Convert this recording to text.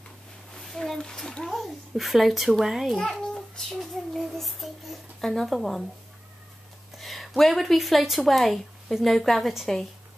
Float away. We float away. Let me choose another sticker. Another one. Where would we float away with no gravity?